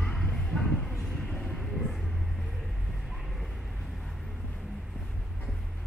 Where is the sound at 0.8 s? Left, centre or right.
Centre.